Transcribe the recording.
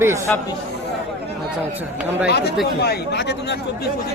26। আচ্ছা আচ্ছা, আমরা একটু দেখি। বাজেট 24।